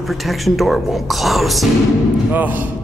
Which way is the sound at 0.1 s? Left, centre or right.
Centre.